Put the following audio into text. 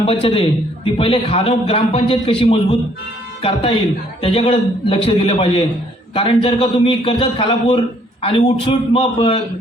ग्रामपंचायत आहे ती पहिले खानाव ग्रामपंचायत कशी मजबूत करता येईल त्याच्याकडे लक्ष दिलं पाहिजे. कारण जर का तुम्ही कर्जत खालापूर आणि उठसूट मग.